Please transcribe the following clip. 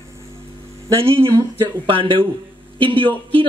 Na nyinyi mje upande huu. Ndio kila.